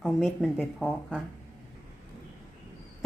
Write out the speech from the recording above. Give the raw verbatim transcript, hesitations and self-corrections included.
เอาเม็ดมันไปเพาะค่ะ